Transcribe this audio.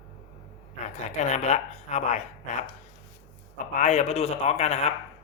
ขายคะแนนไปละ5ใบนะครับ ต่อไปเดี๋ยวมาดูสต็อกกันนะครับ